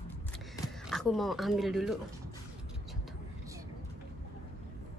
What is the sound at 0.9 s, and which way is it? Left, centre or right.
Speech, centre.